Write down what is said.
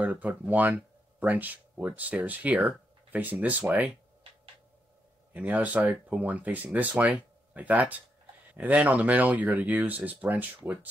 Going to put one birch wood stairs here, facing this way. And the other side, put one facing this way, like that. And then on the middle, you're going to use is birch wood